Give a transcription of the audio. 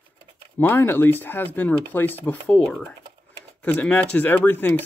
Mine, at least, has been replaced before because it matches everything.